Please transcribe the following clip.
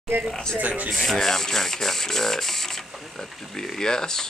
It's actually Yeah, I'm trying to capture that. That could be a yes.